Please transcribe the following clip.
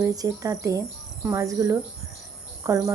রয়েছে তাতে মাছগুলো কলমা।